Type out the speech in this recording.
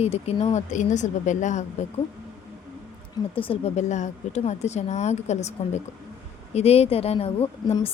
ಇದಕ್ಕೆ ಇನ್ನೂ ಸ್ವಲ್ಪ ಬೆಲ್ಲ ಹಾಕಬೇಕು. ಮತ್ತು ಸ್ವಲ್ಪ ಬೆಲ್ಲ ಹಾಕಿಬಿಟ್ಟು ಮತ್ತೆ ಚೆನ್ನಾಗಿ ಕಲಿಸ್ಕೊಬೇಕು. ಇದೇ ಥರ ನಾವು ನಮ್ಮ.